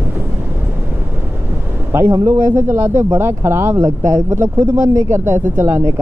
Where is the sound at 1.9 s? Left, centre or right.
Right.